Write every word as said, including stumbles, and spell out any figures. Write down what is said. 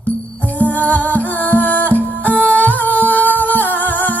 เออเออเออ